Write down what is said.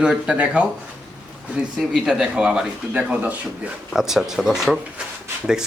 ওয়েটটা দেখাও, এটা দেখাও, আবার একটু দেখাও দর্শকদের। আচ্ছা আচ্ছা দর্শক।